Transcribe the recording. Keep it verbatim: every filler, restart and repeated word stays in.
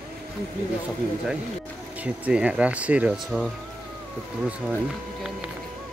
हेर्न सक्नुहुन्छ है। खेत चाहिँ यहाँ रासै रहेछ, त्यत्रो छ होइन।